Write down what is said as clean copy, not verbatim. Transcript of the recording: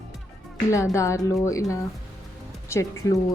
ఇలా దారిలో ఇలా చెట్లు.